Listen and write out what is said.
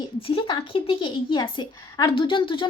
ঝিলিক আখির দিকে এগিয়ে আসে আর দুজন দুজন।